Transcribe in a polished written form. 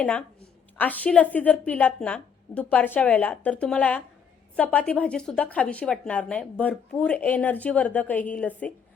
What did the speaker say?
ना अशी लस्सी जर पिलात ना दुपारच्या वेळेला तर तुम्हाला चपाती भाजीसुद्धा खावीशी वाटणार नाही. भरपूर एनर्जीवर्धक आहे ही लस्सी.